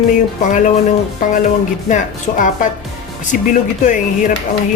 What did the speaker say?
Na yung pangalawang gitna. So apat. Kasi bilog ito eh, ang hirap.